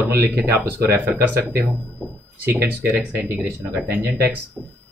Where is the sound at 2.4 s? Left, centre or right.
Right.